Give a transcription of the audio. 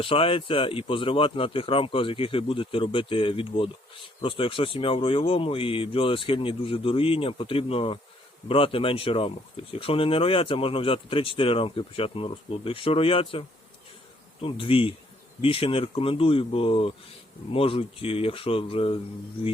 Залишається і позривати на тих рамках, з яких ви будете робити відводок. Просто якщо сім'я в ройовому і бджоли схильні дуже до роїння, потрібно брати менше рамок. Тобто, якщо вони не рояться, можна взяти 3-4 рамки печатного розплоду. Якщо рояться, то 2. Більше не рекомендую, бо можуть, якщо вже